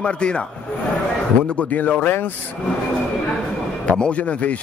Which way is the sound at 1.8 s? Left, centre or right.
Left.